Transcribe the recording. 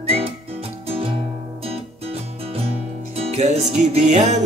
Köz gibi.